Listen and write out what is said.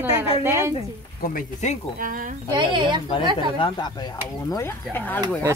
Con 25. Ajá. Ya, interesante, pero ya uno ya es algo ya.